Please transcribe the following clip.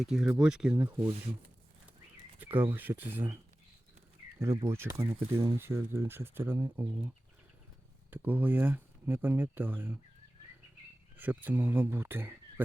Такі грибочки знаходжу. Цікаво, що це за грибочок. А ну подивимося з іншої сторони. О, такого я не пам'ятаю. Що б це могло бути?